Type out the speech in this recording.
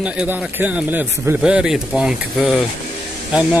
إدارة كاملة بالبريد بنك. اما.